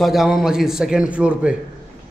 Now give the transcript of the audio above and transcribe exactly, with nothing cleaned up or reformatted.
Jama Masjid second floor पे।